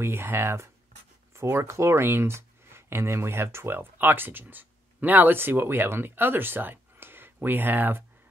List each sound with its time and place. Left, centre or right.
0.0 s speech: right